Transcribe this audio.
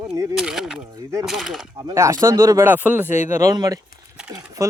ನೀರು ಇದೇ ಇರಬಾರ್ದು ಆಮೇಲೆ. ಅಷ್ಟೊಂದು ದೂರ ಬೇಡ, ಫುಲ್ ಇದು ರೌಂಡ್ ಮಾಡಿ ಫುಲ್.